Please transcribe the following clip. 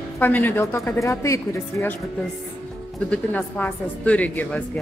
Paminiu dėl to, kad retai kuris viešbutis vidutinės klasės turi gyvas.